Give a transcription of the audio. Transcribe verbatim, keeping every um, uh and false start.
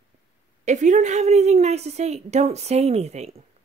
If you don't have anything nice to say, don't say anything.